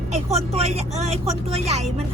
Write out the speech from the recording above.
ไอคนตัวใหญ่มัน